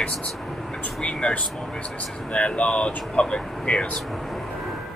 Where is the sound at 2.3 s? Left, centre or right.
Left.